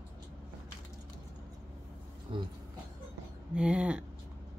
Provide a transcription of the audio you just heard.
うん。ねえ。